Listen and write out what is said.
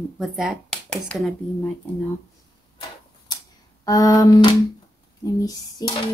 With that is gonna be my, you know, let me see.